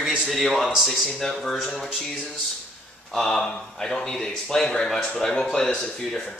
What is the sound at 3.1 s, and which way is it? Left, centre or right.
Speech, centre.